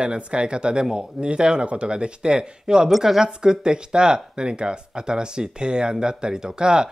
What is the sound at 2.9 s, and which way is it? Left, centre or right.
Speech, centre.